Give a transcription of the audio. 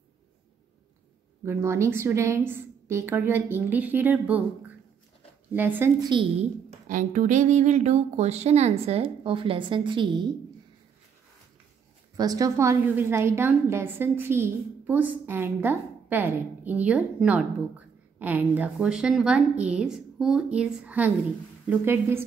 Good morning students. Take out your English reader book, lesson 3, and today we will do question answer of lesson 3. First of all, you will write down lesson 3, Puss and the Parrot, in your notebook. And the question 1 is, who is hungry? Look at this.